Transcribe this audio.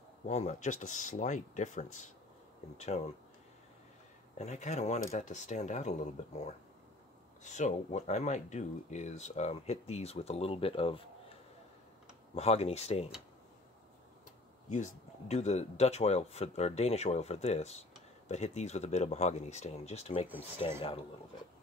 Walnut, just a slight difference in tone. And I kind of wanted that to stand out a little bit more. So what I might do is hit these with a little bit of mahogany stain. Do the Dutch oil for, or Danish oil for this, but hit these with a bit of mahogany stain just to make them stand out a little bit.